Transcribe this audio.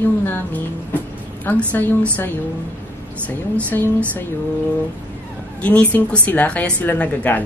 Namin. Ang sayong-sayong. Sayong, sayong, sayong. Ginising ko sila kaya sila nagagalit.